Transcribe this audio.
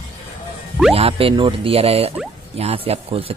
यहाँ पे नोट दिया रहा है, यहाँ से आप खोल सकते।